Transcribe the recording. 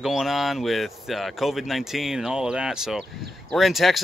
Going on with COVID-19 and all of that. So we're in Texas.